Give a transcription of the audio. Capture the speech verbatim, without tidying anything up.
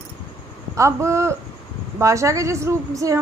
अब भाषा के जिस रूप से हम।